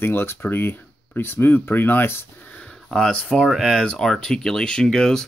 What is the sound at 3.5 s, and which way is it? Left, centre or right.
Speech, centre.